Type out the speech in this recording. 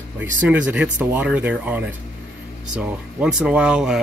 Like as soon as it hits the water, they're on it. So once in a while,